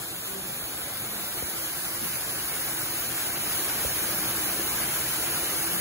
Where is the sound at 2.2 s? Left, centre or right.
Right.